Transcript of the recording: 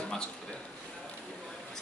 Masuk ya.